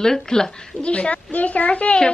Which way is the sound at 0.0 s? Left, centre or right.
Centre.